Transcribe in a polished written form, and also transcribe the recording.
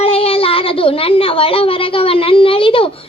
ಹೊಳೆಯಲಾರದು. ನನ್ನ ಒಳ ಹೊರಗವ ನನ್ನಳಿದು.